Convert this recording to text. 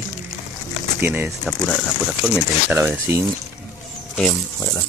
Tienes la pura flor mientras está la sin. Bueno,